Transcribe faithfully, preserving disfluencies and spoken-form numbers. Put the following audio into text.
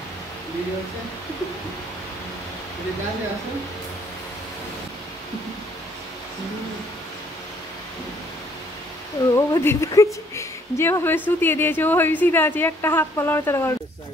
ও যেভাবে সুতিয়ে দিয়েছে ওভাবে সিধা আছে, একটা হাত পা লড়াচড়া করে।